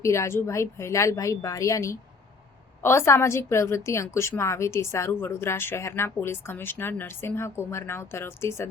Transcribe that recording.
રાજુભાઈ ભૈલાલભાઈ બારિયાની અસામાજિક પ્રવૃત્તિ અંકુશમાં આવે તે સારું વડોદરા શહેરના પોલીસ કમિશનર નરસિમ્હા કોમરનાઓ તરફથી.